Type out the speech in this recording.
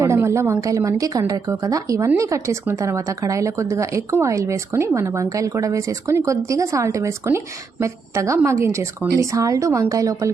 వల్ల వంకాయలు మనకి కండ్ర ఎక్కువ కదా. ఇవన్నీ కట్ చేసుకున్న తర్వాత కడాయిలో కొద్దిగా ఎక్కువ ఆయిల్ వేసుకుని మన వంకాయలు కూడా వేసేసుకుని కొద్దిగా సాల్ట్ వేసుకుని మెత్తగా మగ్గించేసుకోండి. సాల్ట్ వంకాయ లోపల.